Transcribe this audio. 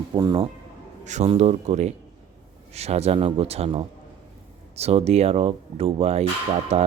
সম্পূর্ণ সুন্দর করে সাজানো গোছানো। Saudi Arab, Dubai, Qatar.